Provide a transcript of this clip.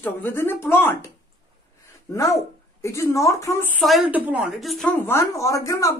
Within a plant. Now, it is not from soil to plant, it is from one organ of